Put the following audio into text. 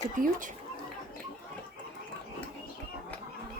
П'ють.